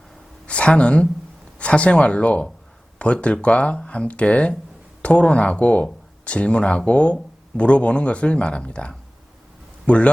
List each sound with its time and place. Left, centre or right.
0.4 s a man's voice: left